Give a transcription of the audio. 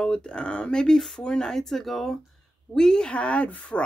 Maybe 4 nights ago, we had